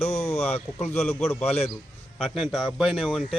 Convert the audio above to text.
ఆ కుక్కల జోలుకు కూడా బాగాలేదు. అట్లంటే ఆ అబ్బాయిని ఏమంటే.